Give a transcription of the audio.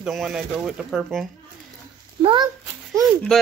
The one that go with the purple. Mom. But